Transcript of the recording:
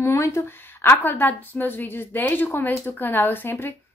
Muito a qualidade dos meus vídeos desde o começo do canal. Eu sempre